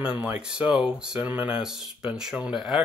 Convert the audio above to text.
Like so. Cinnamon has been shown to act.